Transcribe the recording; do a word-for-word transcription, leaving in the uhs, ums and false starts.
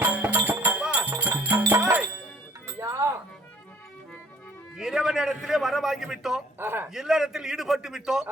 வா. ஏய், ஐயா. இறைவனிடத்திலே வர வாங்கி விட்டோம், இல்லறத்தில் ஈடுபட்டு விட்டோம்.